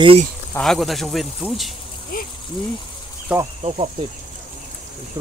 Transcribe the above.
A água da juventude. E tó o copo dele.